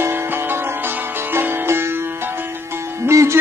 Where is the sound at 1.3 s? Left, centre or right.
Right.